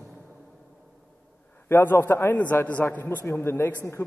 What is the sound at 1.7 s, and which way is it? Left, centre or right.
A man's voice, left.